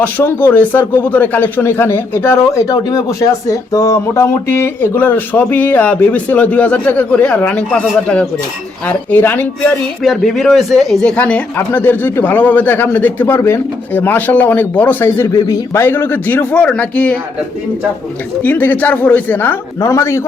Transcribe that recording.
অসংখ্য রেসার কবুতরের কালেকশন এখানে। এটাও ডিমে বসে আছে। তো মোটামুটি এগুলোর সবই বেবি সেল হয় 2000 টাকা করে আর রানিং 5000 টাকা করে। আর এই রানিং পেয়ারই পেয়ার বেবি রয়েছে এই যেখানে, আপনাদের যদি একটু ভালোভাবে দেখা আপনি দেখতে পারবেন। মাশাআল্লাহ অনেক বড় সাইজের বেবি। বা এগুলোকে 04 নাকি? 3 4 3 থেকে 4 4 হয়েছে না? নর্মালি কি?